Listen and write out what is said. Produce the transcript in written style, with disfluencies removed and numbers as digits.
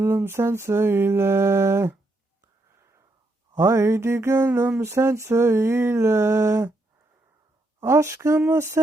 Sen söyle. Haydi gönlüm sen söyle. Aşkımı sen.